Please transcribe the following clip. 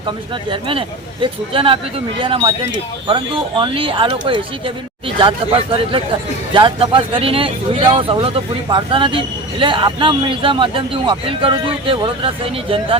Commissioner ચેરમેને એક સૂચન આપ્યું હતું મીડિયાના માધ્યમથી, પરંતુ ઓનલી આ લોકો એસી કેબિનથી જાત તપાસ કરે, એટલે જાત તપાસ કરીને સુવિધાઓ, સવલતો પૂરી પાડતા નથી. એટલે આપના મીડિયા માધ્યમથી હું અપીલ કરું છું કે વડોદરા શહેરની જનતા.